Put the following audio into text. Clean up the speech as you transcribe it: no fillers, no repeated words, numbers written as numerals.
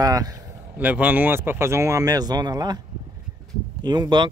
Tá levando umas para fazer uma mesona lá. E um banco.